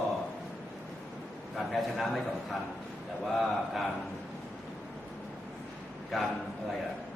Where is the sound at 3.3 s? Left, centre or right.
Centre.